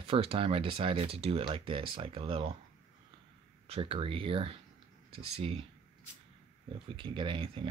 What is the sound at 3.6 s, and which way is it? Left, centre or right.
Speech, right.